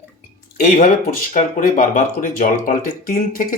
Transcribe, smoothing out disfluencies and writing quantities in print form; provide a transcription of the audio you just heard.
এইভাবে পরিষ্কার করে বারবার করে জল পাল্টে 3 থেকে